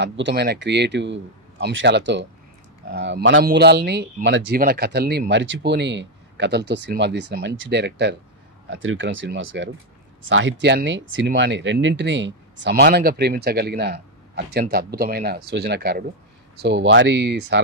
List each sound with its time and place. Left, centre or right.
0.0 s a man's voice: right